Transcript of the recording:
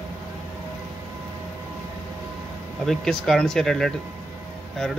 अभी किस कारण से red light error.